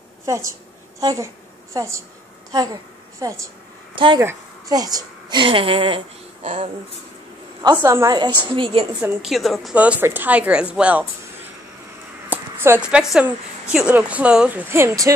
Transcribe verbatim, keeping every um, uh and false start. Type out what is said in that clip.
Fetch, Tiger, fetch, Tiger, fetch, Tiger, fetch. um, also, I might actually be getting some cute little clothes for Tiger as well. So expect some cute little clothes with him too.